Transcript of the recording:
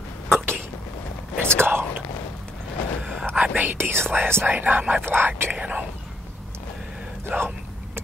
Cookie, it's called. I made these last night on my vlog channel. So,